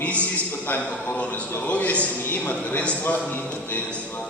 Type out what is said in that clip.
Комісії з питань охорони здоров'я, сім'ї, материнства і дитинства.